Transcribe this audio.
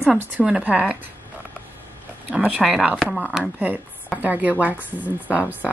Comes two in a pack. I'm gonna try it out for my armpits after I get waxes and stuff. So.